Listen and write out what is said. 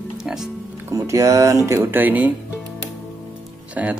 Nah, kemudian dioda ini saya